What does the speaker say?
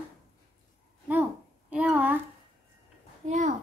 Đâu? Đi đâu hả? Đi đâu?